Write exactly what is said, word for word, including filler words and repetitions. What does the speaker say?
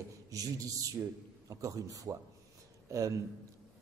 Judicieux, encore une fois. Euh,